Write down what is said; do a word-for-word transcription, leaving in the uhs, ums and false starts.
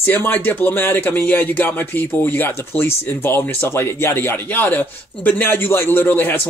Semi-diplomatic. I mean, yeah, you got my people, you got the police involved and stuff like that, yada, yada, yada. But now you like literally have someone